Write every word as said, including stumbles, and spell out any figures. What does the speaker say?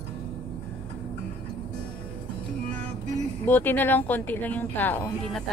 Buti na lang konti lang yung tao, hindi na tayo.